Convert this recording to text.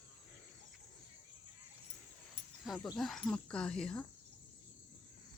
हा बघा, मक्का आहे हा.